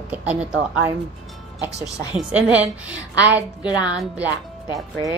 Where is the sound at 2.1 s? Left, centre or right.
Centre.